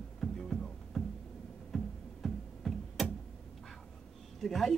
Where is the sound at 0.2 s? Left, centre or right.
Centre.